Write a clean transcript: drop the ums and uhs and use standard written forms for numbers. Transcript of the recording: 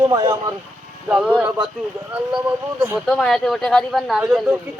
মায়া আমার জাল ধরা বাতি উজার, আল্লাহ মাবুদ। কত মায়াতে ও টেকা দিবার না। আচ্ছা, তো।